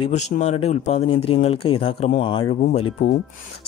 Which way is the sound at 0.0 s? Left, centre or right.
Left.